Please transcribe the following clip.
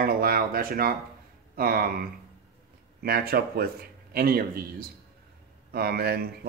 Allowed. That should not match up with any of these. And then,